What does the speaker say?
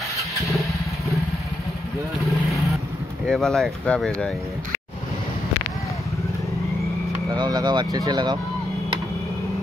ये वाला एक्स्ट्रा भेजा है ये। लगाओ लगाओ, अच्छे से लगाओ।